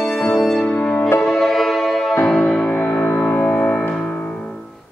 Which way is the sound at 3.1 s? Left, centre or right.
Left.